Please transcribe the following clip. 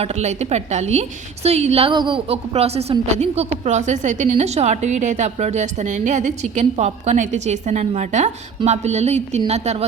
వాటర్లో అయితే పెట్టాలి. సో ఇలాగ ఒక ప్రాసెస్ ఉంటుంది. ఇంకొక ప్రాసెస్ అయితే నేను షార్ట్ వీడియో అయితే అప్లోడ్ చేస్తానండి. అది చికెన్ పాప్కార్న్ అయితే చేశాను అనమాట. మా పిల్లలు ఇది తిన్న తర్వాత.